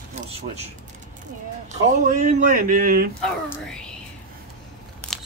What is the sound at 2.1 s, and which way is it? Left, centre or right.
Speech, right.